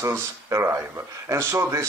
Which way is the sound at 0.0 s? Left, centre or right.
Right.